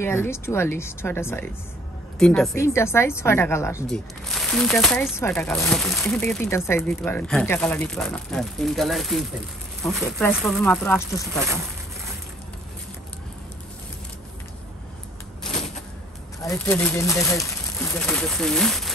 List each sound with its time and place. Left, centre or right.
0.0 s a woman's voice: centre
16.4 s a woman's voice: centre